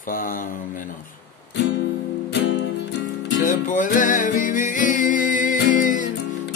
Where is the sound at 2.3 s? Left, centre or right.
Left.